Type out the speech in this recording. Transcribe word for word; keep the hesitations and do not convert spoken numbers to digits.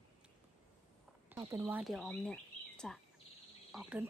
เอาเป็นว่าเดี๋ยวออมเนี่ยจะ ออกเดิน